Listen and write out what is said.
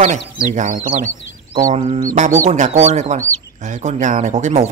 Này, này gà này các bạn này. Còn 3-4 con gà con này các bạn này. Đấy, con gà này có cái màu.